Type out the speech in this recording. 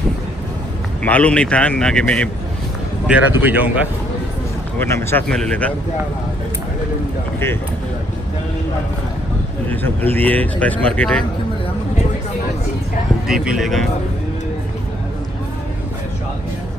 मालूम नहीं था ना कि मैं देहरा दुबई जाऊंगा, वरना मैं साथ में ले लेता। ओके, ये सब हल्दी है, स्पाइस मार्केट है, हल्दी मिलेगा।